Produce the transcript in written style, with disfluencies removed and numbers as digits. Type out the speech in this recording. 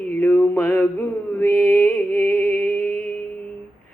ಮಗುವೇ.